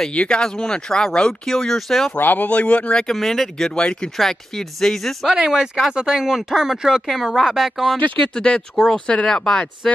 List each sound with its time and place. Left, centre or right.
0.1 s speech: left
0.4 s speech: centre
2.1 s speech: left
3.2 s speech: centre
3.7 s speech: left
4.2 s speech: centre
5.3 s speech: centre
8.4 s speech: left